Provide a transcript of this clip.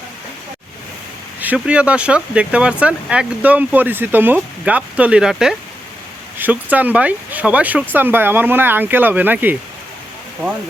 সুপ্রিয় দর্শক, দেখতে পাচ্ছেন একদম পরিচিত মুখ গাবতলির হাটে সুখচান ভাই। সবাই সুখচান ভাই, আমার মনে হয় আঙ্কেল হবে নাকি?